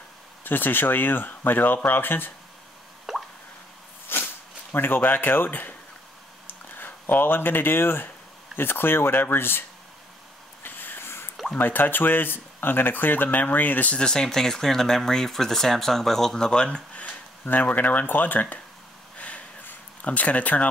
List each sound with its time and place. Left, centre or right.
0.4 s speech: left
3.1 s plop: centre
4.1 s a sound: left
4.7 s speech: left
10.6 s a sound: left
11.5 s speech: left
13.9 s speech: centre; by 18.6 s left
19.1 s a sound: left
20.0 s speech: left